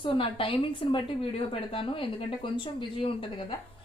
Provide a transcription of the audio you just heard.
So నా టైమింగ్స్ని బట్టి video పెడతాను, ఎందుకంటే కొంచెం బిజీ ఉంటుంది కదా.